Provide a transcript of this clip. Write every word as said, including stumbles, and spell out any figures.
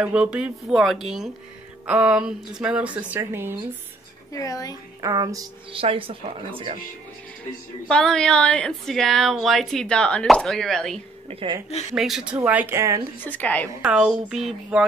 I will be vlogging. Um, this is my little sister. Her name's Really? Um, shout yourself out on Instagram. Follow me on Instagram, Y T dot underscore Yareli. Okay. Make sure to like and subscribe. I'll be vlogging.